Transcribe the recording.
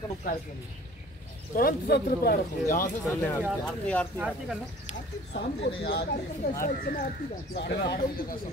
तुरंत सत्र प्रारंभ। यहाँ से आरती आरती आरती करना। शाम को आरती।